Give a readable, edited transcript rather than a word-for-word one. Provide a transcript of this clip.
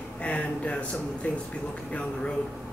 and some of the things to be looking down the road.